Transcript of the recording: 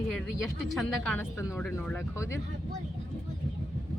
ಹೇಳ್ರಿ, ಎಷ್ಟು ಚಂದ ಕಾಣಿಸ್ತದ ನೋಡ್ರಿ ನೋಡ್ಲಕ್, ಹೌದಿಲ್ಲ?